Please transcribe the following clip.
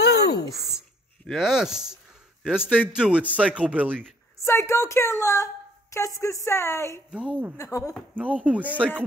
Yes. Yes, they do. It's Psychobilly. Psycho Killer. Qu'est-ce que c'est? No. No. No, it's Psychobilly.